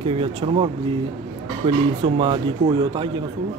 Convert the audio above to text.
Che mi piacciono morbidi, quelli insomma di cuoio tagliano solo.